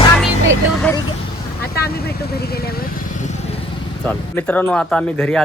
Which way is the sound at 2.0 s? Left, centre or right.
Left.